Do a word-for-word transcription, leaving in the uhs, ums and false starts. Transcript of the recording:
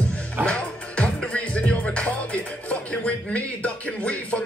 No, I'm the reason you're a target. Fucking with me, ducking we from.